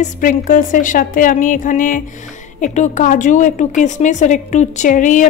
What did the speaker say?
স্প্রিঙ্কলসের সাথে আমি এখানে একটু কাজু, একটু কিশমিশ আর একটু চেরি।